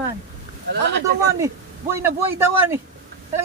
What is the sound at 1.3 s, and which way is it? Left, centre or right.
Speech, centre.